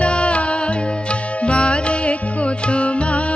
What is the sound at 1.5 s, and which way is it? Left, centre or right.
Music, left.